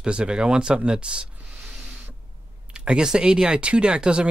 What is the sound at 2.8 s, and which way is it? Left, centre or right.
Speech, right.